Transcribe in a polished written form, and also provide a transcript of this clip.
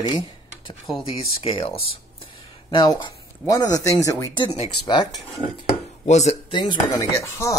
Ready to pull these scales. Now, one of the things that we didn't expect was that things were going to get hot.